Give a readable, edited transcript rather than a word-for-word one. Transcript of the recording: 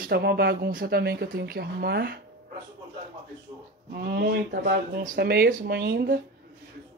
Tá uma bagunça também que eu tenho que arrumar. Muita bagunça mesmo ainda.